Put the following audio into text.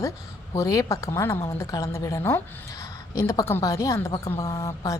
ஒரே பக்கமாக நம்ம வந்து கலந்து விடணும். இந்த பக்கம் பாதி, அந்த பக்கம் பாதி.